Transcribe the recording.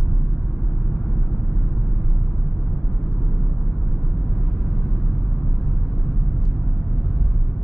(no speech)